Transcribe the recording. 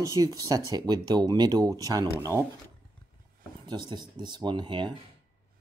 Once you've set it with the middle channel knob, just this one here,